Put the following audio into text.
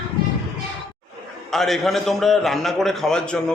আর এখানে তোমরা রান্না করে খাওয়ার জন্য